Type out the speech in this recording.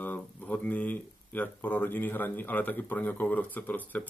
Vhodný jak pro rodinný hraní, ale taky pro někoho, kdo chce prostě.